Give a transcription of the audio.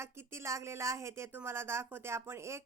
किती लागलेला आहे ते तुम्हाला दाखवते. आपण एक.